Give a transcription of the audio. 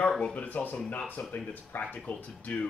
Art world, but it's also not something that's practical to do.